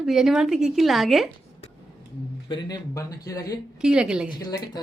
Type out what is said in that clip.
বিরিয়ানি বানাতে কি কি লাগে? বিরিয়ানি বানাতে কি লাগে? কি লাগে? চিকেন লাগে।